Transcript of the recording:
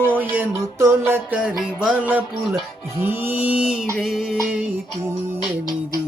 తొలకరి వలపుల ఈరే తీయనిది.